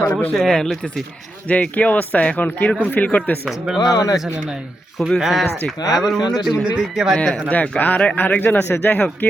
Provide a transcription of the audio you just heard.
অবশ্যই হ্যাঁ লইতেছি। যে কি অবস্থা এখন, কিরকম ফিল করতেছো? খুবই ফ্যান্টাস্টিক। যাক, আরেকজন আছে, যাই হোক কি।